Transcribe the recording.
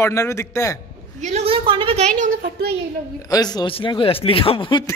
Corner में दिखते हैं। ये लोग उधर कॉर्नर पे गए नहीं होंगे, फट्टू है ये लोग भी। और सोचना कोई असली का भूत।